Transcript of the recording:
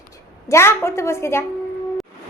যা পড়তে বসকে যা।